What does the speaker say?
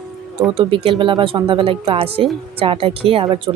তো বিকেলবেলা বা সন্ধ্যাবেলা একটু আসে, চাটা খেয়ে আবার চলে।